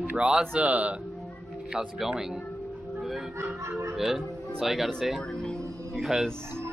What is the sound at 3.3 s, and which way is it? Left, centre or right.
Music, right.